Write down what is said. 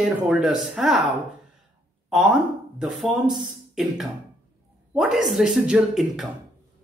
Shareholders have on the firm's income. What is residual income?